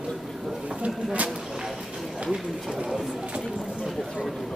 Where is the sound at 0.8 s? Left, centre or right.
Right.